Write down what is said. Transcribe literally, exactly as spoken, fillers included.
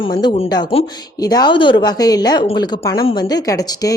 வந்து உண்டாகும். ஏதாவது ஒரு வகையில் உங்களுக்கு பணம் வந்து கிடச்சிட்டே.